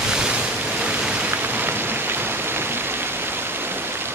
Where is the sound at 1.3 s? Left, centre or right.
Right.